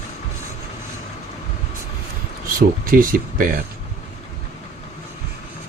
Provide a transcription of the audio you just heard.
ศุกร์ที่ 18